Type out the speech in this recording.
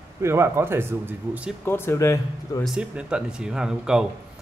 Quý vị các bạn có thể sử dụng dịch vụ ship code COD, chúng tôi ship đến tận địa chỉ hàng yêu cầu.